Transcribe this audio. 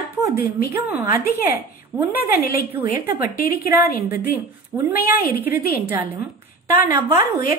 தற்போது மிகவும் அதிக உன்னத நிலைக்கு உயர்த்தப்பட்டிருக்கிறார் என்பது உண்மையா இருக்கிறது என்றாலும், தான் அவ்வாறு